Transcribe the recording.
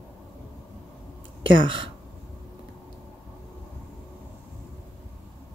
Car.